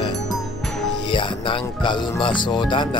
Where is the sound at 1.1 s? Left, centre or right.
Centre.